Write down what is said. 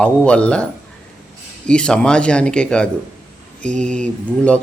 ఆవు వల్ల ఈ సమాజానికే కాదు, ఈ భూలోక.